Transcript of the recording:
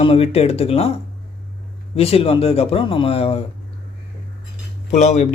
நம்ம விட்டு எடுத்துக்கலாம். விசில் வந்ததுக்கப்புறம் நம்ம புலாவ் எப்படி.